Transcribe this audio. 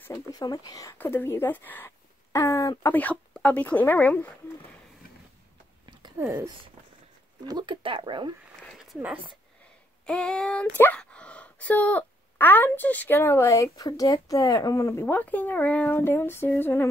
Simply filming because of you guys. I'll be cleaning my room because look at that room. It's a mess. And yeah, so I'm just gonna like predict that I'm gonna be walking around downstairs when I'm